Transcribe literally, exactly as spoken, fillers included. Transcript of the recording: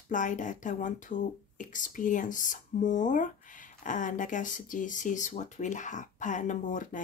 That I want to experience more, and I guess this is what will happen more.